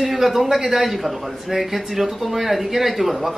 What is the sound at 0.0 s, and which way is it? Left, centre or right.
Speech, centre.